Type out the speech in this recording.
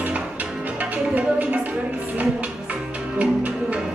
Que te doy mis caricias con toda.